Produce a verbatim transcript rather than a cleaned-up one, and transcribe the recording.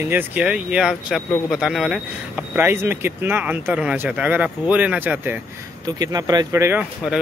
Changes किया है ये आज आप लोगों को बताने वाले हैं। अब प्राइस में कितना अंतर होना चाहता है, अगर आप वो लेना चाहते हैं तो कितना प्राइस पड़ेगा और।